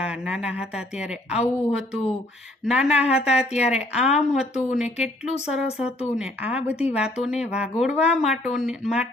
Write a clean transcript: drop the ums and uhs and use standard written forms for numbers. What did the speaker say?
નાના હતા ત્યારે આવું હતું, નાના હતા ત્યારે આમ હતું ને કેટલું સરસ હતું ને આ બધી વાતોને વાગોળવા.